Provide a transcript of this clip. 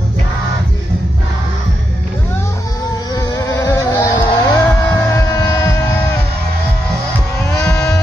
(no speech)